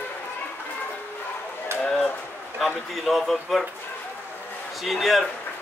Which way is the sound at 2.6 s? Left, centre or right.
Centre.